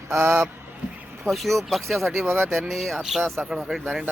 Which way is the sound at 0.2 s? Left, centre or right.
Right.